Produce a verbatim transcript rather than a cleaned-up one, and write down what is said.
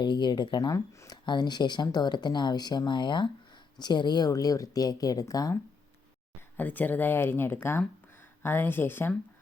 കഴുകിയെടുക്കണം. അതിനുശേഷം തോരത്തിന് ആവശ്യമായ ചെറിയ ഉള്ളി വൃത്തിയാക്കി എടുക്കാം. അത് ചെറുതായി അരിഞ്ഞെടുക്കാം. അതിനുശേഷം.